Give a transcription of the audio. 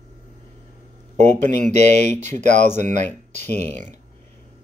Opening day 2019.